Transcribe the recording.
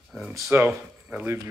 And so I leave you.